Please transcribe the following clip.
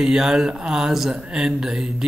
As and.